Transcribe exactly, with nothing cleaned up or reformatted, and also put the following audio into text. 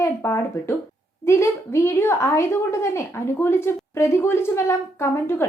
പാടുപെട്ടു. Dileep video ആയതുകൊണ്ട് തന്നെ അനുകൂലിച്ചും പ്രതികൂലിച്ചുമെല്ലാം കമന്റുകൾ.